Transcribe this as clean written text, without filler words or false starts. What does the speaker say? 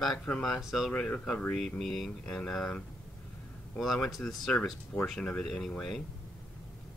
Back from my Celebrate Recovery meeting, and well, I went to the service portion of it anyway.